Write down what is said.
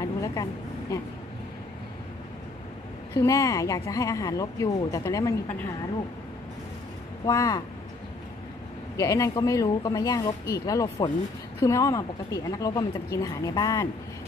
ดูแล้วกันเนี่ย คือแม่อยากจะให้อาหารลบอยู่ แต่ตอนนี้มันมีปัญหาลูก ว่า เดี๋ยวไอ้นั่นก็ไม่รู้ก็มาแย่งลบอีกแล้วหลบฝน คือแม่อ้อมมาปกตินักรบว่ามันจะกินอาหารในบ้าน